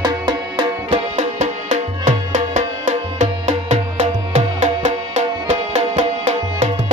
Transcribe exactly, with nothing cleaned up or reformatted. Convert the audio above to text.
(no speech)